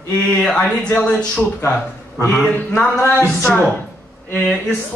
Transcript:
И они делают шутка. Ага. И нам нравится. Из чего? Из.